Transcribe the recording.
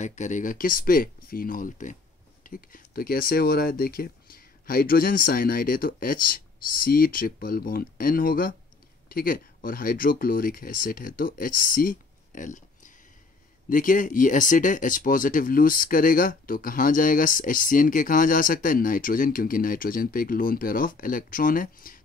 करेगा किस पे, फिनॉल पे, ठीक। तो कैसे हो रहा है देखिए, हाइड्रोजन साइनाइड है तो HC triple bond N होगा, ठीक है, और हाइड्रोक्लोरिक एसिड है तो HCl। देखिए ये एसिड है, H positive loose करेगा तो कहाँ जाएगा, HCN के कहाँ जा सकता है, नाइट्रोजन, क्योंकि नाइट्रोजन पे एक lone pair of electron है।